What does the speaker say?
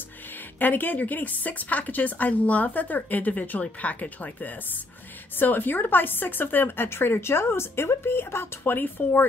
And again, you're getting 6 packages. I love that they're individually packaged like this. So if you were to buy 6 of them at Trader Joe's, it would be about $24.